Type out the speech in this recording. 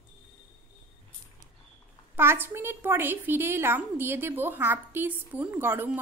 5 minute পরে ফিরে এলাম, দিয়ে দেব হাফ টি স্পুন গরম।